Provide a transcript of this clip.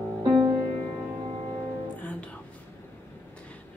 And off.